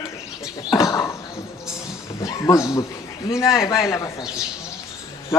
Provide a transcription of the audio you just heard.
बघ बघ. मी नाही बायला बसायचं.